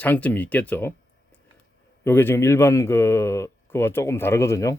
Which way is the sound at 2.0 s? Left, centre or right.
Centre.